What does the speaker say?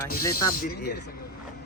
ही लय ताप देते.